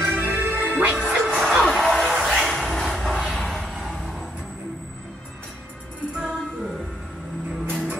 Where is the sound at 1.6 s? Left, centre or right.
Centre.